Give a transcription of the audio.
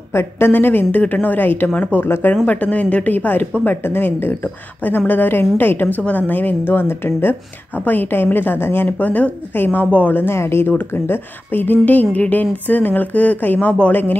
പെട്ടെന്ന് തന്നെ വെന്ത് കിട്ടുന്ന ഒരു ഐറ്റമാണ്. ഇപ്പോൾ ഉരുളക്കിഴങ്ങും പെട്ടെന്ന് വെന്ത് കിട്ടും, ഈ പരിപ്പും പെട്ടെന്ന് വെന്ത് കിട്ടും. അപ്പോൾ നമ്മളിത് രണ്ട് ഐറ്റംസും ഇപ്പോൾ നന്നായി വെന്ത് വന്നിട്ടുണ്ട്. അപ്പോൾ ഈ ടൈമിൽ ഇതാ ഞാനിപ്പോൾ ഇത് കൈമ ബോളെന്ന് ആഡ് ചെയ്ത് കൊടുക്കുന്നുണ്ട്. അപ്പോൾ ഇതിന്റെ ഇൻഗ്രീഡിയൻസ് നിങ്ങൾക്ക് കൈമ ബോൾ എങ്ങനെ